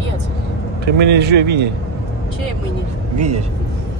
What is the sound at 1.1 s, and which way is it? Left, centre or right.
Speech, right.